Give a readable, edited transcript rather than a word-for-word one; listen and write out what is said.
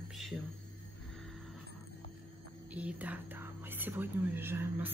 Вообще. И да, мы сегодня уезжаем в Москву.